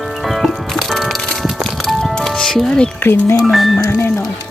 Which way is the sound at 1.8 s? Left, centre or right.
Centre.